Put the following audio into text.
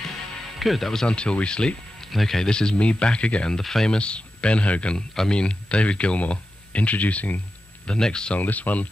Good, that was Until We Sleep. Okay, this is me back again, the famous Ben Hogan, I mean David Gilmour, introducing the next song. This one.